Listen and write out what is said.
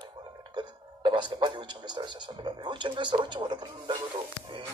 ኢኮኖሚ እድገት ለማስገባት የውጭ ኢንቨስተሮች ያስፈልጋሉ። የውጭ ኢንቨስተሮች ወደ ክልሉ እንዳይመጡ።